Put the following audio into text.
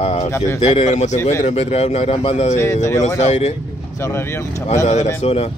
Que integren el Motoencuentro en vez de traer una gran banda de Buenos Aires. Se ahorrarían mucha plata. Banda de la zona.